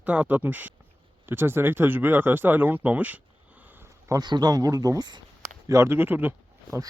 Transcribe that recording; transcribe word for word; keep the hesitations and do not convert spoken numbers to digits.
Atlatmış. Geçen seneki tecrübeyi arkadaşlar hala unutmamış. Tam şuradan vurdu domuz. Yardı götürdü. Tam.